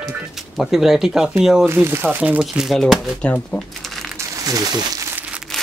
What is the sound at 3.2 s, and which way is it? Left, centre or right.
Speech, centre.